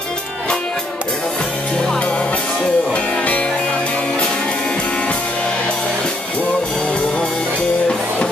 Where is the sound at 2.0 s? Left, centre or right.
Left.